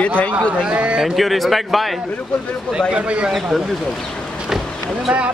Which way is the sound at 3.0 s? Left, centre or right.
Right.